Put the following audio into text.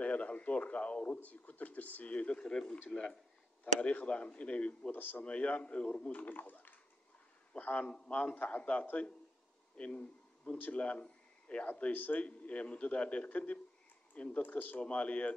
Haldoorka ah oo runtii ku tirtirsiiyey dadka reer Puntland taariikhdan inay wada sameeyaan ay hormuud ugu noqdaan. Waxaan maanta caddaatay in Puntland ay caddaysay muddadaa dheer kadib in dadka Soomaaliyeed.